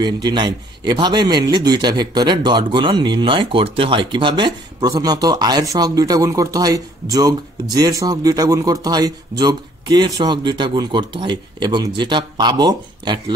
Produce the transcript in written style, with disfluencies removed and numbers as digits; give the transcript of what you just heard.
29। এভাবে মেনলি দুইটা ভেক্টরের ডট গুণন নির্ণয় করতে হয়। কিভাবে? প্রথমত আয়ের সহগ দুইটা গুণ করতে হয়, যোগ জে এর সহগ দুইটা গুণ করতে হয়, যোগ কে এর সহগ দুইটা গুণ করতে হয়, এবং যেটা পাবো অ্যাট।